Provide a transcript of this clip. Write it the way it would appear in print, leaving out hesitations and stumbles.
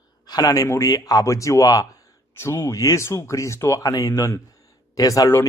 하나님 우리 아버지와 주 예수 그리스도 안에 있는 데살로니가.